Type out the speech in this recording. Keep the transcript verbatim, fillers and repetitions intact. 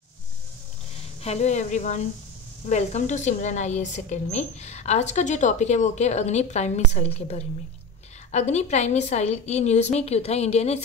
Hello everyone, welcome to Simran I A S Academy. आज का जो टॉपिक है वो क्या है, अग्नि प्राइम मिसाइल के बारे में। अग्नि प्राइम मिसाइल ये न्यूज़ में क्यों था? इंडिया ने।